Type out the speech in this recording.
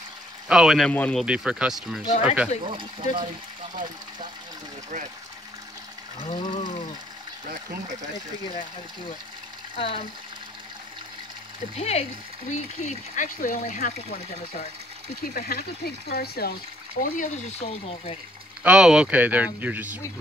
Oh, and then one will be for customers. Okay. Well, actually, Look, somebody got into the bread. Oh. Raccoon, I bet you. I figured out how to do it. The pigs, we keep, actually only half of one of them is ours. We keep a half a pig for ourselves. All the others are sold already. Oh, okay. You're just We